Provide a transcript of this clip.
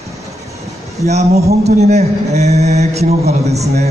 いや、もう本当にね、昨日からですね。